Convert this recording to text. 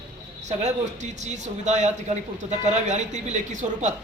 सगळ्या गोष्टीची सुविधा या ठिकाणी पूर्तता करावी आणि ती बी लेखी स्वरूपात.